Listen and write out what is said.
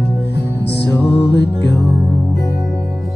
And so it goes.